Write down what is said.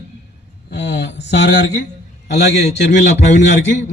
Sir గారికి, అలాగే చర్మిల ప్రవీణ్ గారికి.